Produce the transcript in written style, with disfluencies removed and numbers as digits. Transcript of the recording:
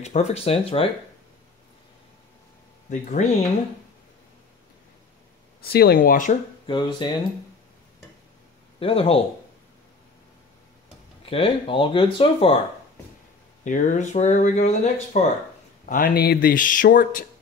Makes perfect sense, right? The green sealing washer goes in the other hole. Okay, all good so far. Here's where we go to the next part. I need the short